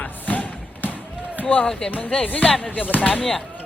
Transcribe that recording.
ตัวเขาแต่เมืองไทยคือย่านแต่ภาษาเมีย